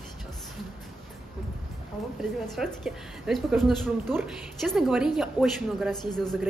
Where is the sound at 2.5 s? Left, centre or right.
Centre.